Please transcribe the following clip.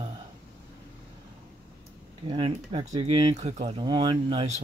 Again, back to again, click on one, nice.